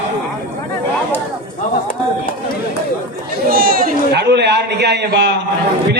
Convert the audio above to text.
நடுவுல யாரும் நிக்காதீங்கப்பா.